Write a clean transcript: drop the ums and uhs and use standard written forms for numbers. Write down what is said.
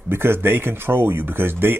Because they control you, because they